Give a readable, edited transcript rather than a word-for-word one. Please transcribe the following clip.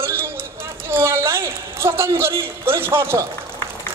लिम्बुवानलाई स्वतन्त्र गरी छोड्छ।